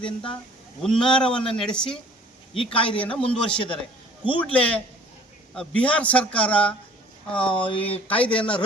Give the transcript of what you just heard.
ಹುನ್ನಾರವನ್ನು ನಡೆಸಿ ಈ ಕಾಯ್ದೆಯನ್ನು ಮುಂದುವರಿಸಿದ್ದಾರೆ. ಕೂಡಲೇ ಬಿಹಾರ್ ಸರ್ಕಾರ ಈ ಕಾಯ್ದೆಯನ್ನು.